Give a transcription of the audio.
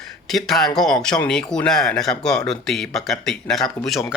ทิศทางก็ออกช่องนี้คู่หน้านะครับ ก็ดนตรีปกตินะครับคุณผู้ชม